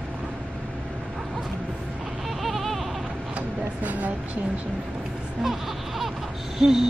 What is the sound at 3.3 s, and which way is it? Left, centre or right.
Train, right.